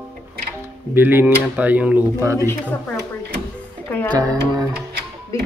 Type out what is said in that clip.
Bilhin niya pa yung lupa dito. Mahilig siya sa properties. Kaya nga.